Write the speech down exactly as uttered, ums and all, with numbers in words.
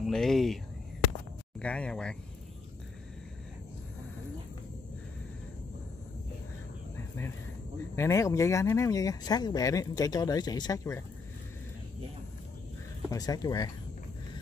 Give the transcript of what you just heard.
Đi. Cá nha bạn. Né né con dây ra, né né con dây ra, sát cái bè đi, anh chạy cho để chạy sát cái bè. Rồi sát cái bè.